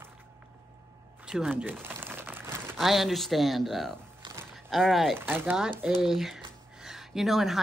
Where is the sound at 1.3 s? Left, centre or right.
Centre.